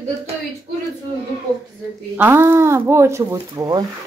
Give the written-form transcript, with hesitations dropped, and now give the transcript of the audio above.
Готовить курицу в духовке запечь. А, вот что будет. Вот.